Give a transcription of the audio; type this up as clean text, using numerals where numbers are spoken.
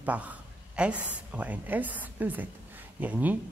Par S O N S E Z. يعني.